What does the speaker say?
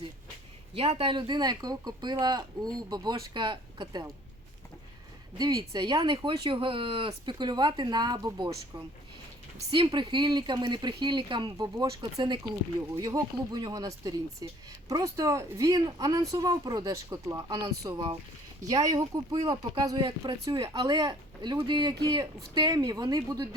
Я та людина, яка купила у Бобошка котел. Дивіться, я не хочу спекулювати на Бобошко. Всім прихильникам і неприхильникам Бобошко це не клуб його. Його клуб у нього на сторінці. Просто він анонсував продаж котла, анонсував. Я його купила, показую, як працює, але люди, які в темі, вони будуть.